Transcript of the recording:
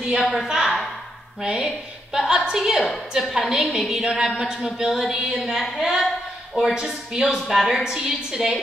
The upper thigh, right? But up to you, depending, maybe you don't have much mobility in that hip, or it just feels better to you today.